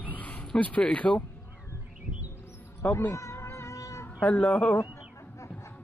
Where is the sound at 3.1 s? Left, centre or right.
Left.